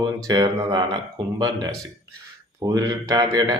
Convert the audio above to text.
ചേർന്നതാണ് കുംഭം രാശി. പൂരുരുട്ടാതിയുടെ